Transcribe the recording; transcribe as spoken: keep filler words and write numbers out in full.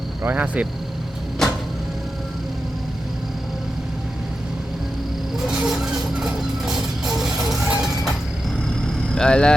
ร้อยห้าสิบ ได้แล้ว.